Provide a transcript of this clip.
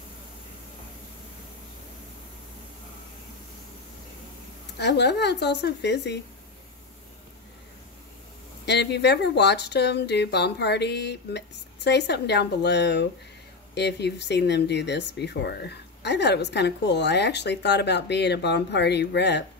I love how it's also fizzy. And if you've ever watched them do Bomb Party, say something down below if you've seen them do this before. I thought it was kind of cool. I actually thought about being a Bomb Party rep.